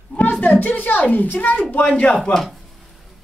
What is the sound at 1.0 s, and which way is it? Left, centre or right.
A woman's voice, left.